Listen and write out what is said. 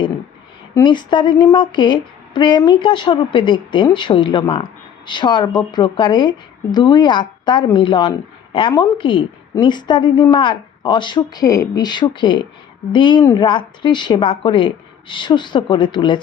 নিস্তারিণী মাকে প্রেমিকা স্বরূপে দেখতেন শৈলমা। সর্বপ্রকারে দুই আত্মার মিলন, এমনকি নিস্তারিণী মার অসুখে বিসুখে দিন রাত্রি সেবা করে সুস্থ করে তুলেছে।